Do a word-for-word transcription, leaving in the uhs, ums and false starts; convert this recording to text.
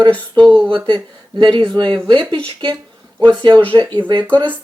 Використовувати для різної випічки. Ось я вже і використала.